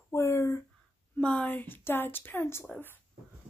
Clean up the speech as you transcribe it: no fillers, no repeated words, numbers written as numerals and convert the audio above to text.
Where my dad's parents live.